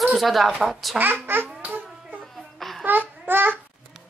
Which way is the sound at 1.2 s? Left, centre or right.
Right.